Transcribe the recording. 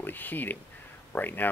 Heating. Right now.